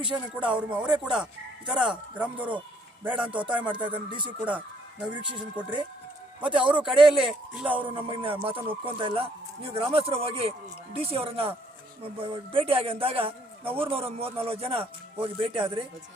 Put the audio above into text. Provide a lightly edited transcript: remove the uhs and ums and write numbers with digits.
ವಿಷಯನ ಕೂಡ ಅವರೇ ಕೂಡ ಈ ಥರ ಗ್ರಾಮದವರು ಬೇಡ ಅಂತ ಒತ್ತಾಯ ಮಾಡ್ತಾ ಇದ್ದಾರೆ. DC ಕೂಡ ನಾವು ವೀಕ್ಷಣೆ ಕೊಟ್ರಿ. ಮತ್ತು ಅವರು ಕಡೆಯಲ್ಲಿ ಇಲ್ಲ, ಅವರು ನಮ್ಮ ಮಾತನ್ನು ಒಪ್ಕೊತಾ ಇಲ್ಲ, ನೀವು ಗ್ರಾಮಸ್ಥರು ಹೋಗಿ DC ಅವರನ್ನು ಭೇಟಿಯಾಗಿ ಅಂದಾಗ ನಾವು ಊರಿನವರು ಒಂದು 30-40 ಜನ ಹೋಗಿ ಭೇಟಿ ಆದ್ರಿ.